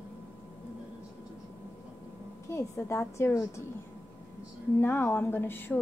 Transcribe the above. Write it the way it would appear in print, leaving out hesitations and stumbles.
Okay, so that's your roti. Now I'm going to show